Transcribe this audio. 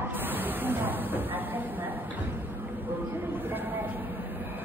発車します。ご注意ください。